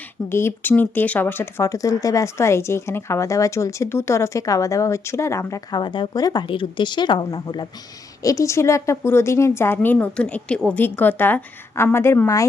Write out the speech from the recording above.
Gift নিতে, সবার সাথে ফটো তুলতে ব্যস্ত। আর এই যে এখানে খাওয়া দাওয়া চলছে, দু তরফে খাওয়া দাওয়া হচ্ছিলো। আর আমরা খাওয়া দাওয়া করে বাড়ির উদ্দেশ্যে রওনা হলাম। এটি ছিল একটা পুরো দিনের জার্নি, নতুন একটি অভিজ্ঞতা। আমাদের মায়ের।